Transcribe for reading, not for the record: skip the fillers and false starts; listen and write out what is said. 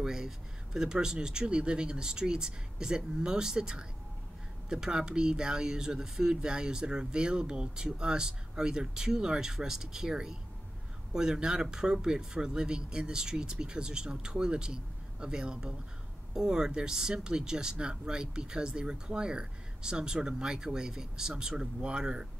For the person who's truly living in the streets is that most of the time, the property values or the food values that are available to us are either too large for us to carry, or they're not appropriate for living in the streets because there's no toileting available, or they're simply just not right because they require some sort of microwaving, some sort of water.